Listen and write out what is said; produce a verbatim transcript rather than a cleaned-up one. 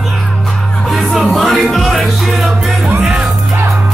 Get some money, throw that shit up in the air.